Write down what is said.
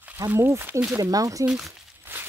I moved into the mountains.